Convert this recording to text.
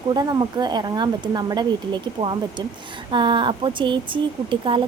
കൂടെ നമുക്ക് ഇറങ്ങാൻ പറ്റും, നമ്മുടെ വീട്ടിലേക്ക് പോകാൻ പറ്റും. അപ്പോൾ ചേച്ചി കുട്ടിക്കാലത്ത്.